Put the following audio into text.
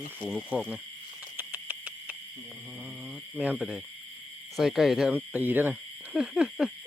ฝูงลูกคอกไหม แม่นไปเลย ใส่ใกล้แท้มันตีได้นะ